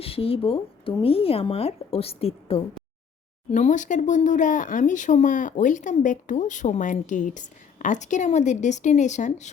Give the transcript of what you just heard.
শিব, তুমিই আমার অস্তিত্ব। নমস্কার বন্ধুরা, আমি Soma. Welcome back to Soma and kids. আজকের আমাদের ডেস্টিনেশান।